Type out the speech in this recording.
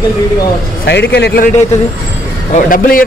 సైడ్కి వెళ్ళి ఎట్లా రెడీ అవుతుంది? డబ్బులు.